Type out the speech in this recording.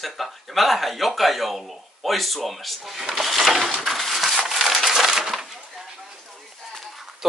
Ja mä lähden joka joulu pois Suomesta.